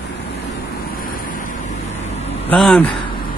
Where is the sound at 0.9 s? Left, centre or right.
Left.